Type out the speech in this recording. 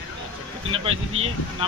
कितने पैसे दिए?